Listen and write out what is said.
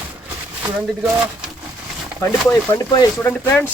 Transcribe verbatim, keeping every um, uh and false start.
చూడండి, ఇదిగో పండిపోయి పండిపోయి చూడండి ఫ్రెండ్స్.